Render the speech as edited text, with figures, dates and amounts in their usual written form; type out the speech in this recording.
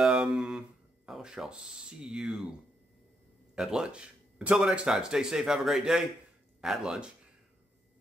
I shall see you at lunch. Until the next time, stay safe, have a great day at lunch.